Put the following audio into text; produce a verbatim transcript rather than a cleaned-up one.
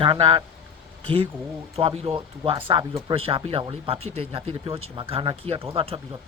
ဂါနာခေးကိုသွားပြီးတော့သူကစပြီးတော့ pressure ပေးတာပေါ့လေ။ဘာဖြစ်တယ်ညာဖြစ်တယ်ပြောချင်မှာဂါနာခေးကဒေါသထွက်ပြီးတော့